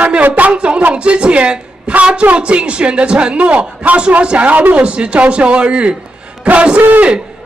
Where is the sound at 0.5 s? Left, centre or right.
Right.